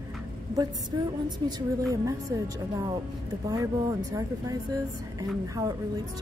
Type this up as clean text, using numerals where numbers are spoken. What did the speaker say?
But Spirit wants me to relay a message about the Bible and sacrifices and how it relates to